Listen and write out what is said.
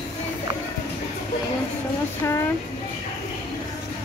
Summertime.